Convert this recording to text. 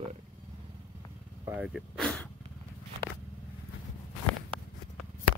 Like it.